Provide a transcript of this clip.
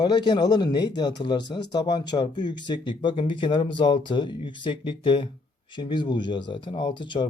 Yuvarlak alanı neydi hatırlarsanız? Taban çarpı yükseklik. Bakın bir kenarımız 6. Yükseklik de şimdi biz bulacağız zaten. 6 çarpı